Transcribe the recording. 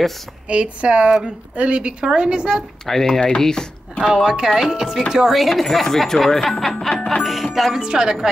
Yes. It's early Victorian, isn't it? 1880s. Oh, okay. It's Victorian. It's Victorian. David's trying to crack.